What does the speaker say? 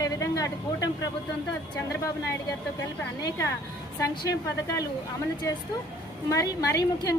విధంగా అటు కూటమి ప్రభుత్వంతో చంద్రబాబు నాయుడు గారితో కలిపి అనేక సంక్షేమ పథకాలు అమలు చేస్తూ మరీ ముఖ్యంగా.